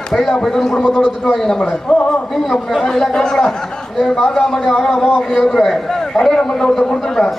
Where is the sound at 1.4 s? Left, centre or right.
Centre.